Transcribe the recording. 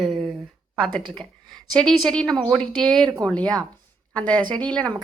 பார்த்துட்ருக்கேன். செடி செடி நம்ம ஓடிக்கிட்டே இருக்கோம் இல்லையா? அந்த செடியில் நம்ம.